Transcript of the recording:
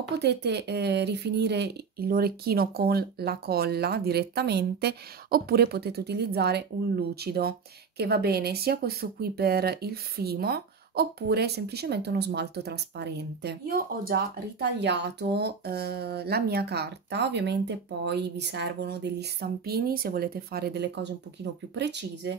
Potete rifinire l'orecchino con la colla direttamente, oppure potete utilizzare un lucido che va bene sia questo qui per il fimo oppure semplicemente uno smalto trasparente. Io ho già ritagliato la mia carta, ovviamente poi vi servono degli stampini se volete fare delle cose un pochino più precise.